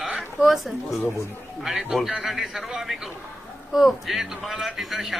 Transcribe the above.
हो सर. तुझं बोल. आणि तुमच्यासाठी सर्व आम्ही करू. हो. जे तुम्हाला तिथं.